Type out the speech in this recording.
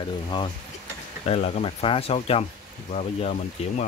Đường thôi. Đây là cái mặt phá 600 và bây giờ mình chuyển qua.